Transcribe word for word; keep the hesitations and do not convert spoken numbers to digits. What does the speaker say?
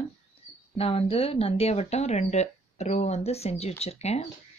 நான் வந்து நந்தியாவட்டம் ரெண்டு ரோ வந்து செஞ்சு வச்சுருக்கேன்.